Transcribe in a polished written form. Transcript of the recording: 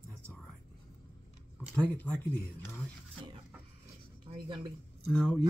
That's all right. We'll take it like it is, right? Yeah. Are you going to be? No, you.